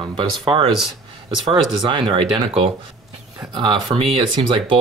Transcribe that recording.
But as far as design, they're identical. For me, it seems like both.